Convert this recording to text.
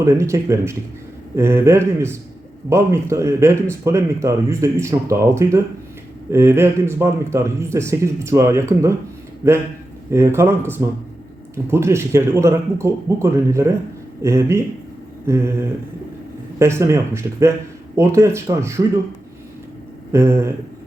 Polenli kek vermiştik. Verdiğimiz polen miktarı %3.6 idi. Verdiğimiz bal miktarı %8,5'a yakındı ve kalan kısmı pudra şekerli olarak bu kolonilere bir besleme yapmıştık ve ortaya çıkan şuydu.